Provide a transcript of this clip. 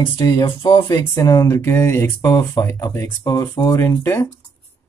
Next F of X என்ன வந்திருக்கு? X power 5. அப்போ X power 4 into.